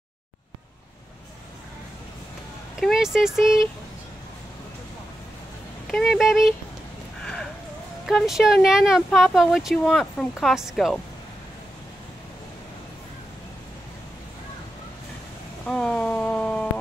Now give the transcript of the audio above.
Come here, sissy. Come here, baby. Come show Nana and Papa what you want from Costco. Oh.